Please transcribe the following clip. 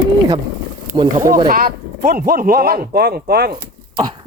ครับ หมุนเข้าไปบ่ได้ ขาด พุ่น พุ่นหัวมัน กล้อง กล้อง